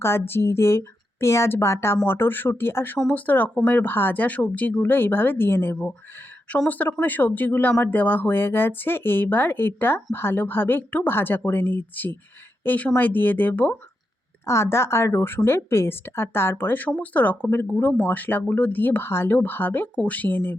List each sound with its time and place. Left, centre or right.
0.0 s speech: left; by 3.8 s centre
3.8 s speech: left
14.4 s speech: left